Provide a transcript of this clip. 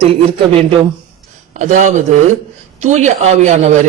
இருக்க வேண்டும். அதாவது தூய ஆவியானவர்.